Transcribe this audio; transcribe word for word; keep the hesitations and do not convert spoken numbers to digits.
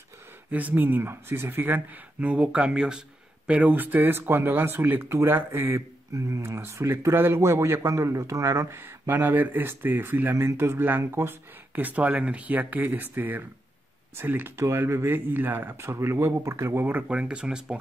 Es mínimo. Si se fijan, no hubo cambios. Pero ustedes cuando hagan su lectura, eh, su lectura del huevo, ya cuando lo tronaron, van a ver este filamentos blancos, que es toda la energía que este, se le quitó al bebé y la absorbió el huevo, porque el huevo, recuerden que es una esponja.